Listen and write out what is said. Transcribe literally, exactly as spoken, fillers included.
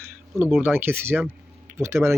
Bunu buradan keseceğim. Muhtemelen.